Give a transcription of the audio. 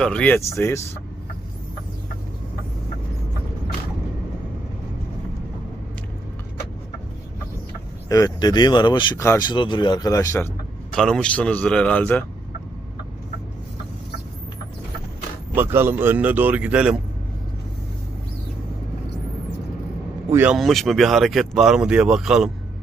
Rietz'teyiz. Evet, dediğim araba şu karşıda duruyor arkadaşlar. Tanımışsınızdır herhalde. Bakalım önüne doğru gidelim. Uyanmış mı, bir hareket var mı diye bakalım.